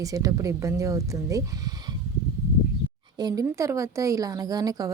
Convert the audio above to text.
తీసేటప్పుడు ఇబ్బంది అవుతుంది. ఎండిన తర్వాత ఇలా అనగానే కవర్.